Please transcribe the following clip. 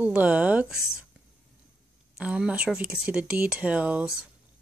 Looks. I'm not sure if you can see the details.